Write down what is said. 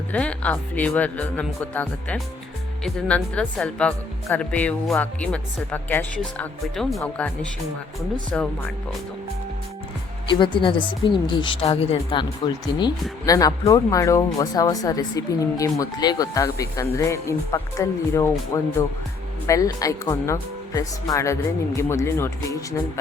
ಆ ಫ್ಲೇವರ್ ನಮ್ಗೆ ಗೊತ್ತಾಗುತ್ತೆ. ಇದ್ರ ನಂತರ ಸ್ವಲ್ಪ ಕರಿಬೇವು ಹಾಕಿ ಮತ್ತು ಸ್ವಲ್ಪ ಕ್ಯಾಶ್ಯೂಸ್ ಹಾಕ್ಬಿಟ್ಟು ನಾವು ಗಾರ್ನಿಷಿಂಗ್ ಮಾಡಿಕೊಂಡು ಸರ್ವ್ ಮಾಡ್ಬೋದು. ಇವತ್ತಿನ ರೆಸಿಪಿ ನಿಮಗೆ ಇಷ್ಟ ಆಗಿದೆ ಅಂತ ಅಂದ್ಕೊಳ್ತೀನಿ. ನಾನು ಅಪ್ಲೋಡ್ ಮಾಡೋ ಹೊಸ ಹೊಸ ರೆಸಿಪಿ ನಿಮಗೆ ಮೊದಲೇ ಗೊತ್ತಾಗಬೇಕಂದ್ರೆ ನಿಮ್ಮ ಪಕ್ಕದಲ್ಲಿರೋ ಒಂದು ಬೆಲ್ ಐಕಾನ್ನ ಪ್ರೆಸ್ ಮಾಡಿದ್ರೆ ನಿಮಗೆ ಮೊದಲೇ ನೋಟಿಫಿಕೇಷನಲ್ಲಿ.